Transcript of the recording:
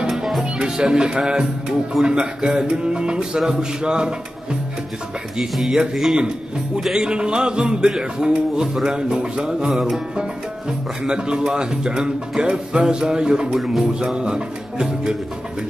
لسان الحال وكل ما حكى للنصرة بالشار، حدث بحديثي يا فهيم ودعي للناظم بالعفو غفران وزارو. رحمة الله تعم كافة زاير والموزار، الفجر من.